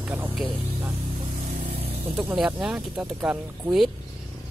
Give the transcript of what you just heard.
Tekan OK. Nah, untuk melihatnya kita tekan quit.